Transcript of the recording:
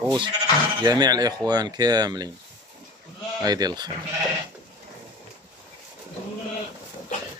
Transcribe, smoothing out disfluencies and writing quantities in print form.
جميع الاخوان كاملين، الله يدير الخير.